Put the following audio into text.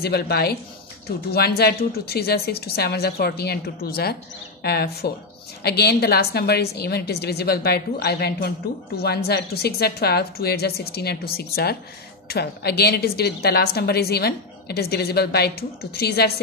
Divisible by 2. 2 1s are 2, 2 3s are 6, 2 7s are 14 and 2 2s are 4. Again, the last number is even, it is divisible by 2. I went on 2. 2 1s are 2 6 are 12, 2 8s are 16 and 2 6 are 12. Again, it is the last number is even, it is divisible by 2. 2 3s are 6.